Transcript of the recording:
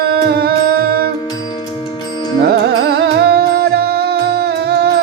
ना.